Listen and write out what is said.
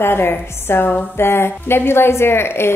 Better. So the nebulizer